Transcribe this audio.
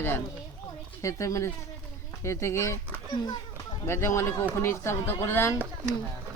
দেন। সেতে মানে সে থেকে বেদে মালিক ওখানে স্থাপিত করে দেন।